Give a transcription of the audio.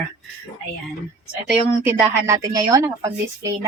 Ayan. So, ito yung tindahan natin ngayon. Nakapag-display na.